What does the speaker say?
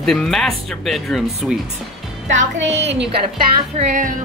The master bedroom suite. Balcony, and you've got a bathroom.